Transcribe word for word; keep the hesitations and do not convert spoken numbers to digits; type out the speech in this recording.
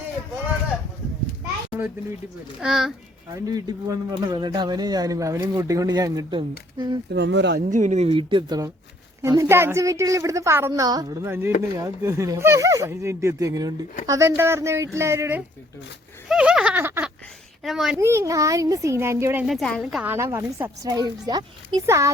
നമ്മളൊരുത്തന്റെ വീട്ടിൽ പോയില്ലേ? ആ. അവന്റെ വീട്ടിൽ പോവാന്ന് പറഞ്ഞു. എന്നിട്ട് അവനെ ഞാനും അവനെയും കൂട്ടിക്കൊണ്ട് ഞാൻ ഇങ്ങോട്ട് വന്നു. ഉം. എന്നിട്ട് മമ്മ ഒരു അഞ്ച് മിനിറ്റ് നീ വീട്ടിൽ എത്തണം. എന്നിട്ട് അഞ്ചു മിനിറ്റിൽ ഇവിടുന്ന് പറന്നോ? അവിടുന്ന് അഞ്ച് മിനിറ്റ് ഞാൻ എത്തി. ഞാൻ പ- പതിനഞ്ച് മിനിറ്റ് എത്തി. എങ്ങനെയുണ്ട്? അപ്പൊ എന്താ പറഞ്ഞ വീട്ടിലവരോട്? എടാ മോനെ, നീ ഞാനിന്ന് സീനാന്റിയോട് എന്റെ ചാനൽ കാണാൻ പറഞ്ഞ് സബ്സ്ക്രൈബ് ചെയ്താ ഈ സാ.